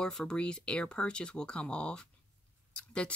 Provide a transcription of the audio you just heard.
Febreze Air Purchase will come off. The